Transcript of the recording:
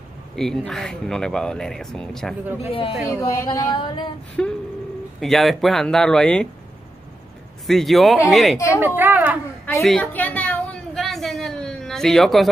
Y ay, no le va a doler eso, mucha. Yo creo que sí, pero sí duele. Le va a doler. Y ya después andarlo ahí. Si yo, miren. Se me traba. Hay unos que anda un grande en el Si yo con